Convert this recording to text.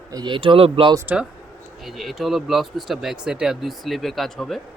এই যে এটা হলো ব্লাউজটা, এই যে এটা হলো ব্লাউজ পিসটা, ব্যাক সাইডে আর দুই স্লিভে কাজ হবে।